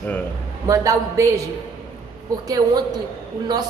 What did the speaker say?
Mandar um beijo, porque ontem o nosso